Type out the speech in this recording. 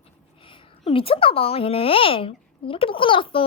미쳤나봐 얘네. 이렇게 벗고 놀았어.